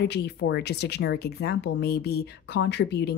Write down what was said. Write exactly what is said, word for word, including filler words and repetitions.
For just a generic example, may be contributing.